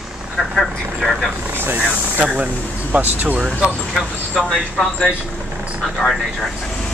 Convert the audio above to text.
And are perfectly preserved down to It's a Dublin bus tour. There's also countless Stone Age, Bronze Age and Iron Age artifacts.